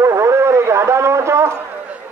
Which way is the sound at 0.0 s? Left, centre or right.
Right.